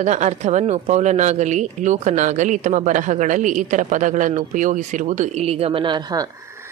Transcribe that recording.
ಅರ್ಥವನ್ನು ಪೌಲನಾಗಲಿ ಲೂಕನಾಗಲಿ ತಮ್ಮ ಬರಹಗಳಲ್ಲಿ ಇತರ ಪದಗಳನ್ನು ಉಪಯೋಗಿಸಿರುವುದು ಇಲ್ಲಿ ಗಮನಾರ್ಹ.